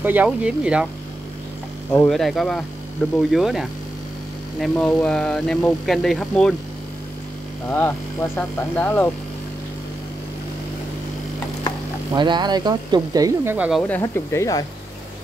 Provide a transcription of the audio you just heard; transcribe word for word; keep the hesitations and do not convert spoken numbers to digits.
Có giấu giếm gì đâu. Ôi ở đây có Dumbo dứa nè, Nemo uh, Nemo Candy Half Moon. Đó, qua sát tảng đá luôn. Ngoài ra ở đây có trùng chỉ luôn các bạn, rồi ở đây hết trùng chỉ rồi.